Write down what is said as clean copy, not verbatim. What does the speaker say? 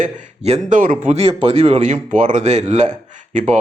எந்த ஒரு புதிய பதிவுகளையும் போடுறதே இல்லை. இப்போ.